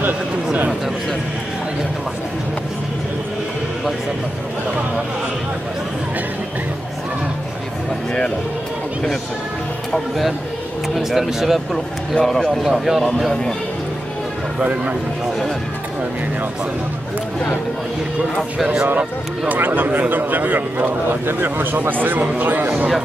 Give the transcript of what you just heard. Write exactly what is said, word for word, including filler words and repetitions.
سلامات، أهلا وسهلا، حياك الله. الله يسلمك. يلا. عقبال ما نستلم الشباب كلهم يا رب يا الله يا رب يا الله. عقبال المجد ان شاء الله. امين يا الله. يا رب. عندهم عندهم جميع جميعهم ان شاء الله السلام.